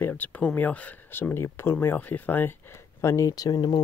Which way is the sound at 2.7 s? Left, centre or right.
Left.